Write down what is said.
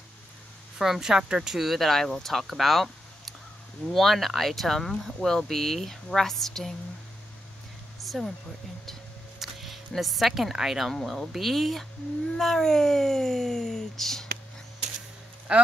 From chapter 2 that I will talk about, one item will be resting. So important. And the second item will be marriage.